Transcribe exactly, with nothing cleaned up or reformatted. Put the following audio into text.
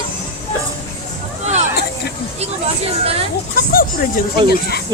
아빠, 이거 맛있는데? 오, 카카오 프렌즈도 생겼네.